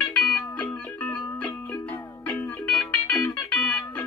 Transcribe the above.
(no speech)